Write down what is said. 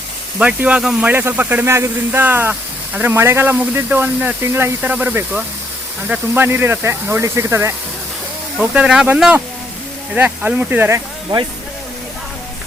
But ಇವಾಗ ಮಳೆ ಸ್ವಲ್ಪ ಕಡಿಮೆ ಆಗೋದ್ರಿಂದ, ಅಂದರೆ ಮಳೆಗಾಲ ಮುಗ್ದಿದ್ದು ಒಂದು ತಿಂಗಳ ಈ ಥರ ಬರಬೇಕು. ಅಂದರೆ ತುಂಬ ನೀರಿರುತ್ತೆ, ನೋಡ್ಲಿಕ್ಕೆ ಸಿಗ್ತದೆ. ಹೋಗ್ತಾ ಇದ್ರೆ. ಹಾಂ, ಬಂದು ಇದೆ, ಅಲ್ಲಿ ಮುಟ್ಟಿದ್ದಾರೆ ಬಾಯ್ಸ್.